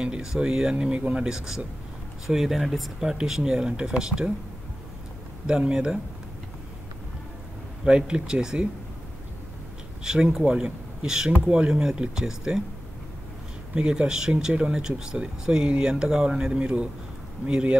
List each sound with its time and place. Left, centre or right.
0.0 s speech: centre
5.5 s speech: centre
7.8 s speech: centre
10.0 s speech: centre
13.7 s speech: centre